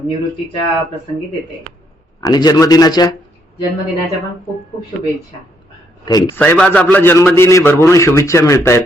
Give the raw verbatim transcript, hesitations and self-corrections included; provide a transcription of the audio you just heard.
निवृत्तीच्या प्रसंगी देते. आणि जन्मदिनाच्या? जन्मदिनाच्या पण खूप खूप शुभेच्छा. Thank you. साहेब, आज आपला जन्मदिन आहे, भरभरून शुभेच्छा मिळत आहेत.